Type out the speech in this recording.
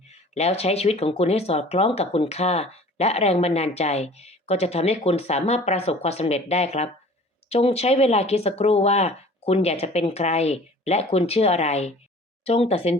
แล้วใช้ชีวิตของคุณให้สอดคล้องกับคุณค่า และแรงบันดาลใจ ก็จะทำให้คุณสามารถประสบความสำเร็จได้ครับ จงใช้เวลาคิดสักครู่ว่าคุณอยากจะเป็นใคร และคุณเชื่ออะไร จงตัดสิน